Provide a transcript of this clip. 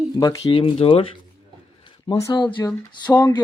Bakayım dur. Masalcığım son.